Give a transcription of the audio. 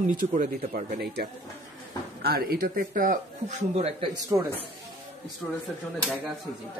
নিচু করে দিতে পারবেন এইটা। আর এটাতে একটা খুব সুন্দর একটা স্টোরেজের জন্য জায়গা আছে যেটা।